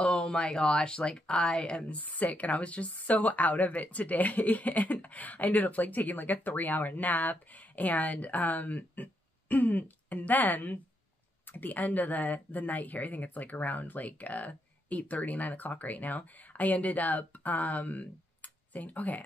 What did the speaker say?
Oh my gosh, like I am sick, and I was just so out of it today. And I ended up like taking like a 3-hour nap, and then at the end of the night here, I think it's like around like 8:30, 9 o'clock right now, I ended up saying, okay,